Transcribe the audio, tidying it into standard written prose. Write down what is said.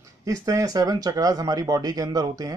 इस तरह 7 चक्रास हमारी बॉडी के अंदर होते हैं।